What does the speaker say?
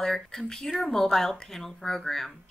Computer Mobile Panel Program.